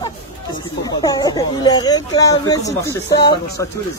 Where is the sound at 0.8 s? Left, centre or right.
Centre.